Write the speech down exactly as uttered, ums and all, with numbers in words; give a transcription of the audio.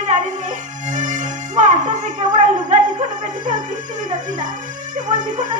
ଜାଣିନି। ମୋ ହାତରେ କେବଳ ଲୁଗା ଦିଖଣ୍ଡ ବ୍ୟତୀତ ଆଉ କିଛି ବି ନଥିଲା। କେବଳ ଦିଖଣ୍ଡ।